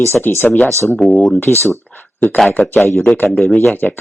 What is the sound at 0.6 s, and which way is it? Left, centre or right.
Speech, right.